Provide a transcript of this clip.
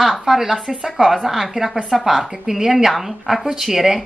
A fare la stessa cosa anche da questa parte, quindi andiamo a cucire.